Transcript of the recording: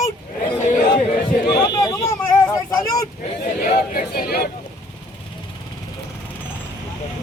Comrade Uma Mahesh, salute.